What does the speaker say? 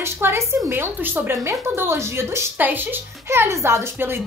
Esclarecimentos sobre a metodologia dos testes realizados pelo.